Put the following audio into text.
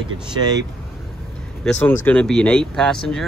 Good shape. This one's gonna be an 8-passenger.